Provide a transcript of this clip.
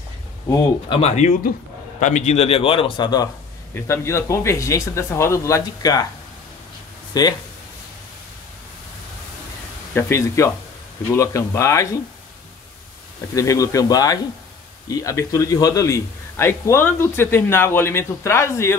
O Amarildo tá medindo ali agora, moçada, ó. Ele tá medindo a convergência dessa roda do lado de cá, certo? Já fez aqui, ó. Regulou a cambagem. Aqui também regulou a cambagem. E abertura de roda ali. Aí quando você terminar o alimento traseiro